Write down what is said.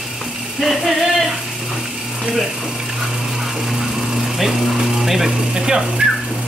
Vem, vem, vem. Aqui, ó.